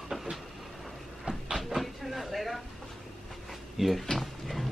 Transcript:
Can you turn that light off? Yeah.